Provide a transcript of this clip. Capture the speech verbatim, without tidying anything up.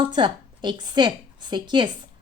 Altı eksi sekiz.